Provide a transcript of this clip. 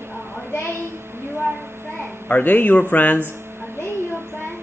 Are they your friends? Are they your friends? Are they your friends?